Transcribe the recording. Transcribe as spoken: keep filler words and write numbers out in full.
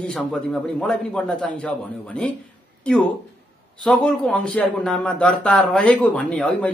सम्पत्तिमा पनि मलाई पनि बन्डा चाहिन्छ भन्यो भने त्यो सगोलको अंशियारको नाममा दर्ता रहेको भन्ने अघि मैले।